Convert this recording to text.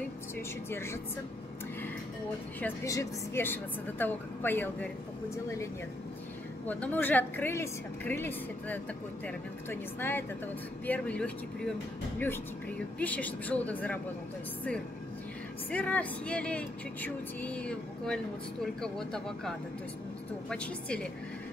Все еще держится. Вот, сейчас бежит взвешиваться до того, как поел, говорит, похудел или нет. Вот, но мы уже открылись, это такой термин, кто не знает, это вот первый легкий прием пищи, чтобы желудок заработал, то есть сыр. Сыра съели чуть-чуть и буквально вот столько вот авокадо, то есть мы тут его почистили.